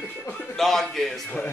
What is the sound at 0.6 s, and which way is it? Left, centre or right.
Speech, centre.